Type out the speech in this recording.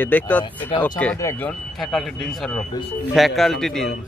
দেখতে এটা হচ্ছে আমাদের একজন ফ্যাকাল্টি ডিন স্যারের office. Faculty dean.